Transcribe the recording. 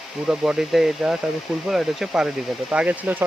পুরো বডিতে এটা থাকবে ফুল ফুল, এটা হচ্ছে পাড়ের ডিজাইনটা। তো আগে ছিল।